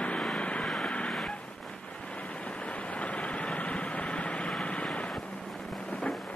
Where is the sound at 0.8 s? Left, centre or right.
Left.